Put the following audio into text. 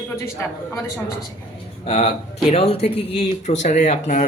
প্রচেষ্টা আমাদের সমস্যা সেখানে। কেরল থেকে কি প্রচারে আপনার?